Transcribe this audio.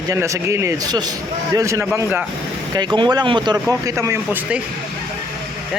Diyan na sa gilid. Sus, diyan siya nabangga. Kay kung walang motor ko, kita mo yung poste.